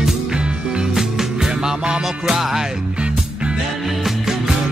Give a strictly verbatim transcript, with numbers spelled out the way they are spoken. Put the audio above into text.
And my mama cried.